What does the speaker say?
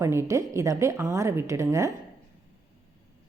பண்ணிவிட்டு இதை அப்படியே ஆற விட்டுடுங்க.